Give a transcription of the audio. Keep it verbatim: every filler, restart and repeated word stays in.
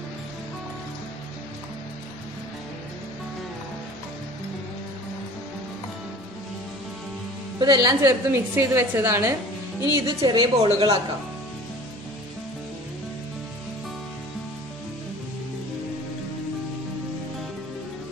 അപ്പൊ ഇതെല്ലാം ചേർത്ത് മിക്സ് ചെയ്ത് വെച്ചതാണ്. ഇനി ഇത് ചെറിയ ബോളുകളാക്കാം.